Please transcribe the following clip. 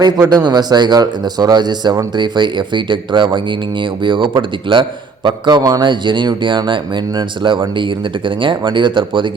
தேவைப்படும் விவசாயிகள் இந்த ஸ்வராஜ் 735 FE டிராக்டரை வாங்கி நீங்கள் உபயோகப்படுத்திக்கலாம். பக்காவான ஜெனியூட்டியான மெயின்டெனன்ஸில் வண்டி இருந்துட்டு இருக்குதுங்க. வண்டியில் தற்போதைக்கு.